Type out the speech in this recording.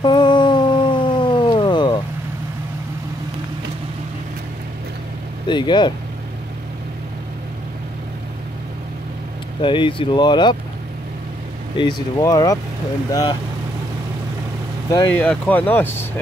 Oh, there you go. They're easy to light up, easy to wire up, and they are quite nice.